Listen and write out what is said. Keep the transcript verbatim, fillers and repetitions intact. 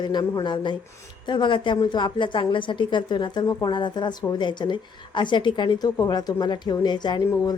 परिणाम होणार नाही. तर बघा, त्यामुळे तो आपल्या चांगल्यासाठी करतो ना, तर मग कोणाला त्रास होऊ द्यायचा नाही. अशा ठिकाणी तो कोहळा तुम्हाला ठेवून यायचा आणि मग.